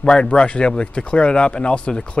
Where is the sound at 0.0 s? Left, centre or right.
Centre.